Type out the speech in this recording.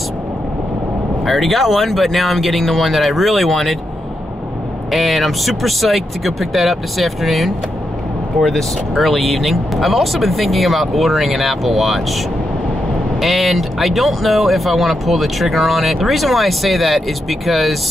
I already got one, but now I'm getting the one that I really wanted. And I'm super psyched to go pick that up this afternoon or this early evening. I've also been thinking about ordering an Apple Watch, and I don't know if I want to pull the trigger on it. The reason why I say that is because